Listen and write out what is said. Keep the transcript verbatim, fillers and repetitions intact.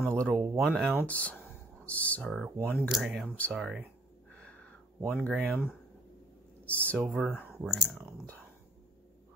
A little one ounce, or one gram, sorry, one gram silver round.